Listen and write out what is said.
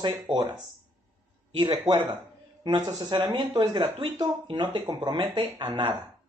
Horas. Y recuerda, nuestro asesoramiento es gratuito y no te compromete a nada.